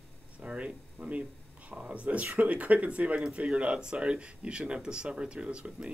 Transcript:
Sorry, let me pause this really quick and see if I can figure it out. Sorry, you shouldn't have to suffer through this with me.